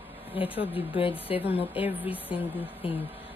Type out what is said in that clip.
I chopped the bread, 7 Up, every single thing.